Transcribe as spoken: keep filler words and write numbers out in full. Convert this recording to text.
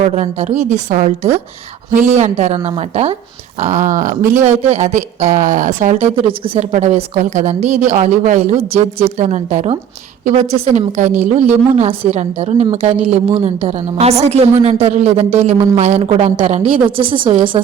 Powder అంటారు. ఇది salt, మిలి అంటారు అన్నమాట. మిలి అయితే అదే సాల్ట్ అయితే రుచికి సరిపడా వేసుకోవాలి కదండి. ఇది ఆలివ్ ఆయిల్, జెత్ జెత్ అని అంటారు. ఇవి వచ్చేసి నిమ్మకాయ నీళ్ళు, లెమూన్ ఆసిర్ అంటారు. నిమ్మకాయని లెమూన్ అంటారు అన్నమాట. ఆసిర్ లెమూన్ అంటారు, లేదంటే లెమూన్ మాయ అని కూడా అంటారండి. ఇది వచ్చేసి సోయా సాస్.